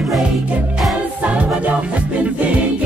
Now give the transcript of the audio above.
Reagan, El Salvador has been thinking.